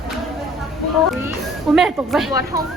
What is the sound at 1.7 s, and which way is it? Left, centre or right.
Speech, centre.